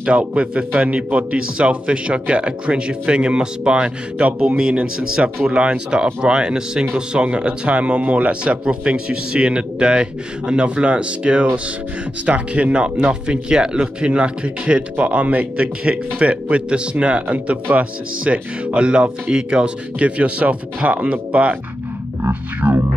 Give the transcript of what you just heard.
Dealt with. If anybody's selfish, I get a cringy thing in my spine. Double meanings in several lines that I write in a single song at a time, or more like several things you see in a day. And I've learnt skills, stacking up nothing yet, looking like a kid, but I make the kick fit with the snare and the verse is sick. I love egos, give yourself a pat on the back. If you're